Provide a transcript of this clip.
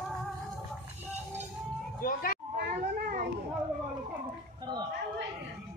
Jaga.